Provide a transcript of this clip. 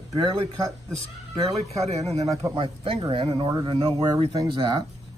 Barely cut in, and then I put my finger in order to know where everything's at.